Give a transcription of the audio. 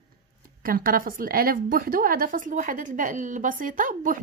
كنقرا فصل الآلاف بوحدو عاد فصل الوحدات البسيطة بوحدو.